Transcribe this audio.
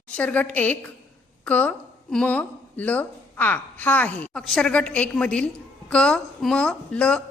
अक्षरगट 1 क म ल आ हा आहे. अक्षरगट 1 मधील क म ल.